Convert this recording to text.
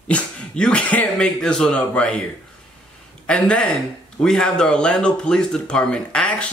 You can't make this one up right here. And then we have the Orlando Police Department.